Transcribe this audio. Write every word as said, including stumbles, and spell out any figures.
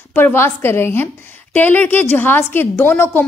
परवाज कर रहे हैं। टेलर के जहाज के दोनों।